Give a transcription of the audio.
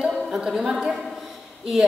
Antonio Márquez, y